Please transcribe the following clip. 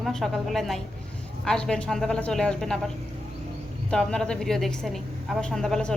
সকালবেলায় নাই, আসবেন সন্ধ্যাবেলা চলে আসবেন আবার। তো আপনারা তো ভিডিও দেখছেনই, আবার সন্ধ্যাবেলা চলে।